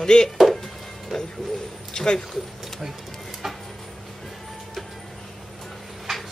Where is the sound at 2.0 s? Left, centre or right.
Left.